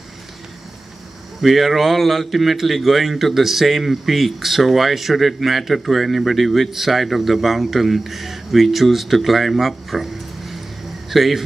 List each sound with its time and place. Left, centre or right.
1.4 s a man's voice: centre